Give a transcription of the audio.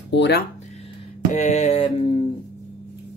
Ora.